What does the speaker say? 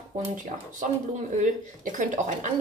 Und ja, Sonnenblumenöl. Ihr könnt auch ein